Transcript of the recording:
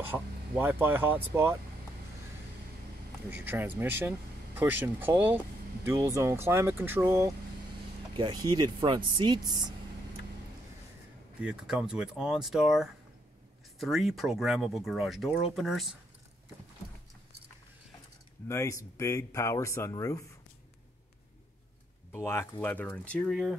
Wi-Fi hotspot. There's your transmission. Push and pull, dual zone climate control. Got heated front seats. Vehicle comes with OnStar, 3 programmable garage door openers. Nice big power sunroof. Black leather interior.